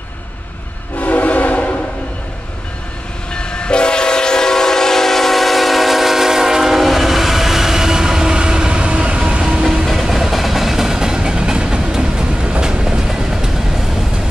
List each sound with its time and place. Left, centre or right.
0.9 s train: left
3.3 s train: left; by 9.4 s right
9.4 s train: right
9.8 s train: centre; by 12.3 s right
12.4 s train: right
13.1 s train: centre